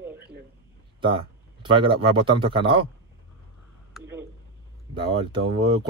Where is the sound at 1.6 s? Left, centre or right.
Centre.